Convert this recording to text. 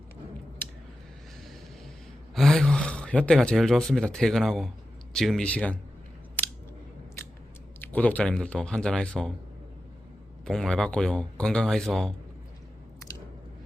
아이고, 요때가 제일 좋습니다. 퇴근하고 지금 이 시간. 구독자님들도 한잔하이소. 복 많이 받고요. 건강하이소.